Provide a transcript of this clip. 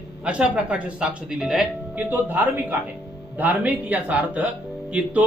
अशा प्रकारचे साक्ष दिलेली आहे की तो धार्मिक आहे. धार्मिक याचा अर्थ की तो.